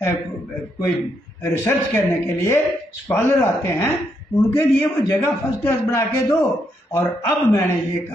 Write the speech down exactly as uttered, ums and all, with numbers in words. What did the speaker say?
कोई रिसर्च करने के लिए स्कॉलर आते हैं, उनके लिए वो जगह फर्स्ट क्लास बना के दो। और अब मैंने ये कहा।